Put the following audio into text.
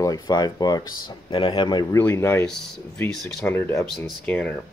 Like $5, and I have my really nice V600 Epson scanner.